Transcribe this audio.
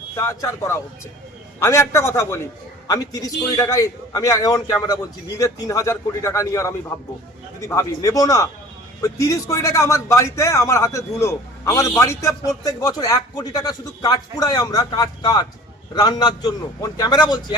অত্যাচার করা হচ্ছে। আমি একটা কথা বলি, আমি 30 কোটি টাকায়, আমি এমন ক্যামেরা বলছি, নিলে 3000 কোটি টাকা নিয়ে আর আমি ভাববো, যদি ভাবি নেবো না। ওই 30 কোটি টাকা আমার বাড়িতে, আমার হাতে ধুলো। আমার বাড়িতে প্রত্যেক বছর 1 কোটি টাকা শুধু কাঠ পুড়াই আমরা, কাঠ কাঠ রান্নার জন্য। কোন ক্যামেরা বলছি।